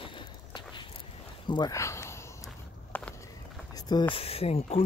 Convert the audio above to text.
Bueno, esto es en